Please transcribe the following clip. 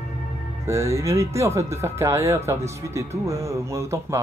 Il méritait en fait de faire carrière, de faire des suites et tout, hein, au moins autant que Mario.